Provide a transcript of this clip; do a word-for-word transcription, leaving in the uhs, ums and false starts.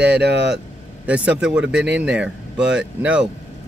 That, uh, that something would have been in there, but no.